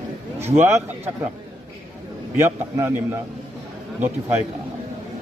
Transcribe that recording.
Jua kal·chakram biap dakna inemna notify ka·aha.